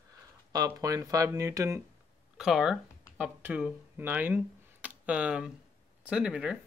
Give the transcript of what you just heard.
A 0.5 Newton car up to 9 centimeter.